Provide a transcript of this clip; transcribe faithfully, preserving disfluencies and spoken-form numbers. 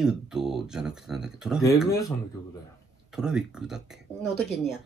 ウッドじゃなくてなんだっけ、トラフィック。デーブ・メイソンの曲だよ。トラフィックだっけ。の時にやっ